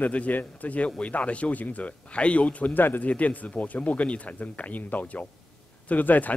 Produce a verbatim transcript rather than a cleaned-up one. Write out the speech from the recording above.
的这些这些伟大的修行者，还有存在的这些电磁波，全部跟你产生感应道交。这个在禅。